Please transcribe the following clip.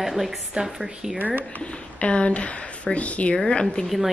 Like stuff for here and for here. I'm thinking.